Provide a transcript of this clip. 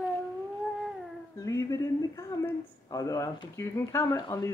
Leave it in the comments. Although I don't think you can comment on these.